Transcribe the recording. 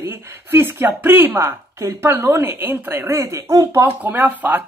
Fischia prima che il pallone entra in rete, un po' come ha fatto.